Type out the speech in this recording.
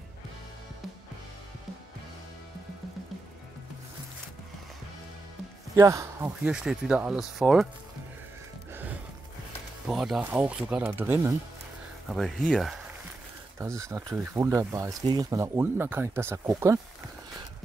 Ja, auch hier steht wieder alles voll. Boah, da auch, sogar da drinnen. Aber hier, das ist natürlich wunderbar. Jetzt gehe ich jetzt mal nach unten, dann kann ich besser gucken.